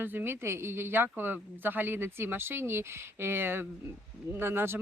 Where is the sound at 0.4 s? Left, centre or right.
Right.